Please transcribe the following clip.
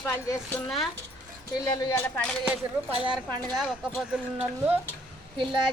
పాలు చేస్తున్నా. పిల్లలు ఇలా పండుగ చేసిర్రు, 16 పండుగ. ఒక్క పొద్దులు ఉన్నోళ్ళు పిల్ల.